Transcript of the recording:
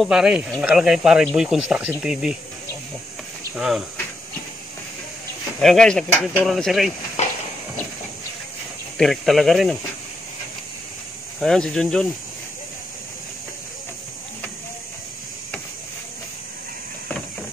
Pare, ang nakalagay pare, Boy Construction TV. Ah. Ayan guys, nagpipintura na si Ray. Tirik talaga rin oh. Ayan si Junjun.